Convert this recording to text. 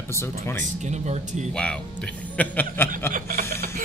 Episode 20. Skin of our teeth. Wow.